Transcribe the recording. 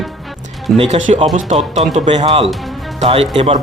নিকাশি অবস্থা অত্যন্ত বেহাল। তাই এবার।